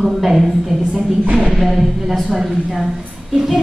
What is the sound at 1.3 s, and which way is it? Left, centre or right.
Speech, centre.